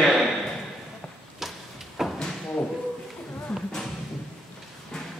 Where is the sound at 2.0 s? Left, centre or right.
Centre.